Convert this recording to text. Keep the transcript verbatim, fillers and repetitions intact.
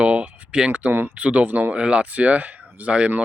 W piękną, cudowną relację wzajemność.